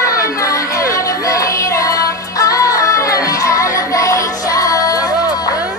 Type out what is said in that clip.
My elevator, oh, let me elevate ya.